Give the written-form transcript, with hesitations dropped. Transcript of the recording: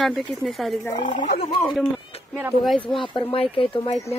यहाँ पे कितने सारे गाय है. तो गाइस, वहाँ पर माइक है, तो माइक में.